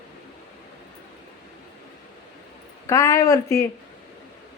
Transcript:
काय आहे वरती?